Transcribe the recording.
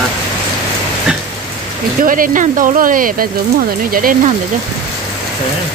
Mình chú đến năm đâu luôn đi, bây giờ mua rồi nó cho đến năm rồi chứ.